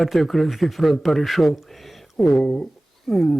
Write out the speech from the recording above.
Український фронт перейшов у